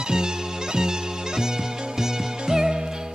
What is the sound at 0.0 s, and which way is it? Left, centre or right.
Music, right.